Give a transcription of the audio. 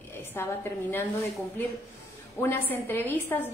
Estaba terminando de cumplir unas entrevistas.